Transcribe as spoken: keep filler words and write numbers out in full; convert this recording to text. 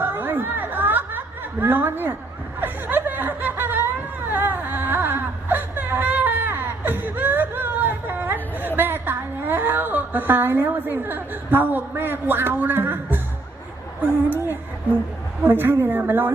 เฮ้ย มันร้อนเนี่ย แม่ แม่ตายแล้ว ก็ตายแล้วอะสิ ผ้าห่มแม่กูเอานะ แกนี่ มึงมันใช่เวลามาร้อน